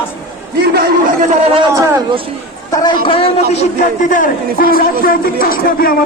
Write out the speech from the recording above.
নির্বাহী বিভাগে যারা রয়েছেন, তারা এই কোমলমতি শিক্ষার্থীদের কোন রাজনৈতিক চশমা দিয়ে।